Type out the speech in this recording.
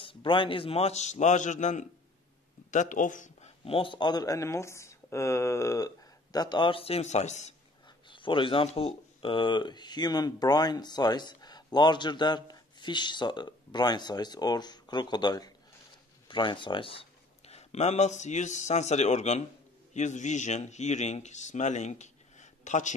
Brain is much larger than that of most other animals that are same size. For example, human brain size larger than fish brain size or crocodile brain size. Mammals use sensory organ, use vision, hearing, smelling, touching.